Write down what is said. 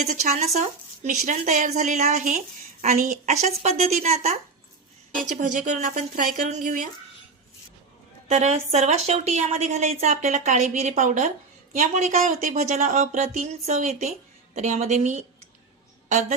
याचं छान असं मिश्रण तयार झालेलं आहे आणि अशाच पद्धतीनं आता याचे भजे करून आपण फ्राय करून घेऊया. तर सर्वात शेवटी यामध्ये घालायचं आपल्याला काळे मिरे पावडर. यामुळे काय होते, भज्याला अप्रतिम चव येते. तर यामध्ये मी अर्धा